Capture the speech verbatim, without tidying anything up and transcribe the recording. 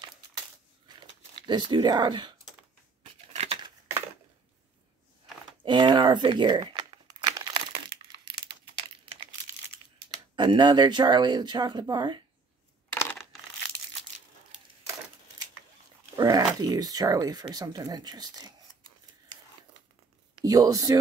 This doodad. And our figure. Another Charlie the Chocolate Bar. We're gonna have to use Charlie for something interesting. You'll soon.